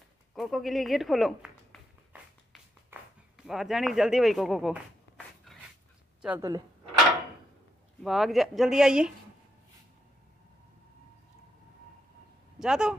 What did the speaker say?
Cocoa के लिए gate खोलो, बाहर जाने की जल्दी भाई कोको को। चल तो ले भाग जा, जल्दी आइए, जा तो।